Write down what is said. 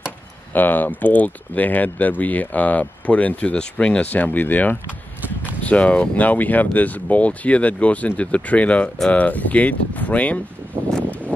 Bolt they had that we put into the spring assembly there. So now we have this bolt here that goes into the trailer gate frame.